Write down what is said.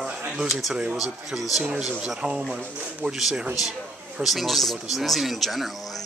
Losing today, was it because of the seniors? It was at home? Or what would you say hurts the most about this loss? Losing in general.